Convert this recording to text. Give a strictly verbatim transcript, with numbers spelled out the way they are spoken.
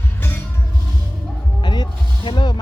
อันนี้เทเลอร์